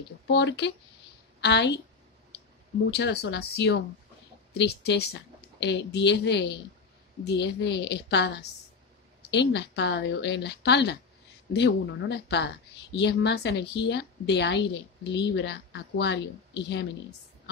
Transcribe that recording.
Porque hay mucha desolación, tristeza, 10 de espadas en la espalda de uno, no la espada. Y es más energía de aire, Libra, Acuario y Géminis.